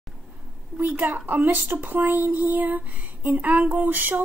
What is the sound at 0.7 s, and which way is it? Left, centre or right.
Speech, right.